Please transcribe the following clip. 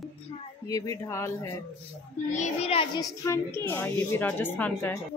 ये भी ढाल है। ये भी राजस्थान के है। हाँ, ये भी राजस्थान का है।